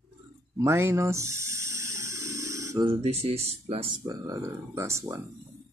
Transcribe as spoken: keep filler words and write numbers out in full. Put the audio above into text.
Minus, so this is plus, rather plus one.